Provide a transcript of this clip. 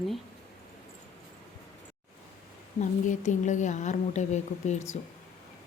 ನಮಗೆ ತಿಂಗಳಿಗೆ 6 ಮೂಟೆ ಬೇಕು ಪೀಡ್ಸು.